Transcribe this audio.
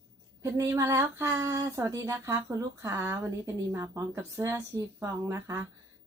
เพนนีมาแล้วค่ะ สวัสดีนะคะ คุณลูกค้าวันนี้เพนนีมาพร้อมกับเสื้อชีฟองนะคะ